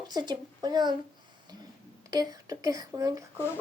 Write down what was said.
Це типу, поняла. Таких маленьких.